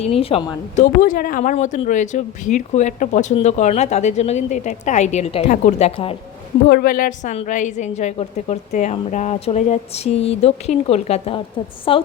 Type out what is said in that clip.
দিনই সমান। তবুও যারা আমার মতন রয়েছে, ভিড় খুব একটা পছন্দ করে না, তাদের জন্য কিন্তু এটা একটা আইডিয়াল টাইম ঠাকুর দেখার। ভোরবেলার সানরাইজ এনজয় করতে করতে আমরা চলে যাচ্ছি দক্ষিণ কলকাতা, অর্থাৎ সাউথ।